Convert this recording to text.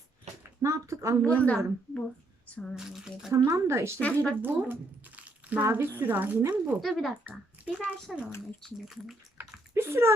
Ne yaptık anlayamıyorum. Bundan bu sanırım diye bak. Tamam da işte biri Heh, bak bu. Mavi sürahinin bu. Dur bir dakika. Bir versene onu içindekini. Bir sürahi.